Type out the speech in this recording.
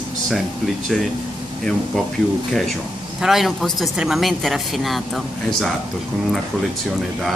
Semplice e un po' più casual. Però in un posto estremamente raffinato. Esatto, con una collezione.